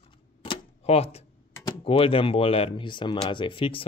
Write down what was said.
6 Golden Baller, hiszen már azért fix.